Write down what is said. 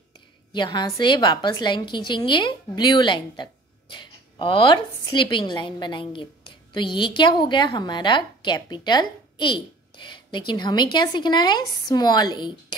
यहाँ से वापस लाइन खींचेंगे ब्लू लाइन तक और स्लीपिंग लाइन बनाएंगे। तो ये क्या हो गया हमारा कैपिटल ए। लेकिन हमें क्या सीखना है? Small a.